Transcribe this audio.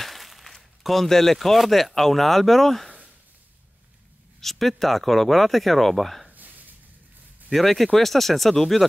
Con delle corde a un albero. Spettacolo, guardate che roba. Direi che questa senza dubbio da